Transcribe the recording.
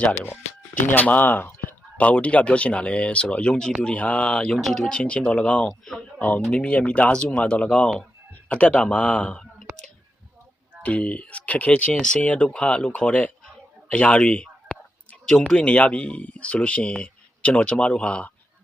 ကြတယ်ပေါ့။ဒီနေရာမှာဘာဝတိကပြောချင်တာလဲဆိုတော့ယုံကြည်သူတွေဟာယုံကြည်သူချင်းချင်းတော်၎င်းမိမိရဲ့မိသားစုမှာတော်၎င်းအသက်တာမှာဒီခက်ခဲခြင်းဆင်းရဲဒုက္ခလို့ခေါ်တဲ့အရာတွေကြုံတွေ့နေရပြီဆိုလို့ရှိရင်ကျွန်တော်ကျမတို့ဟာ